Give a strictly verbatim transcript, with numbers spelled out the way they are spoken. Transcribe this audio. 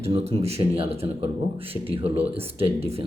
একটি নতুন বিষয় নিয়ে আলোচনা করব, সেটি হলো স্টেট ডিফেন্স।